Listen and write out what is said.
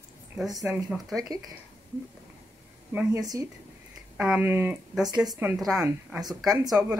Das ist nämlich noch dreckig, wie man hier sieht. Das lässt man dran. Also ganz sauber.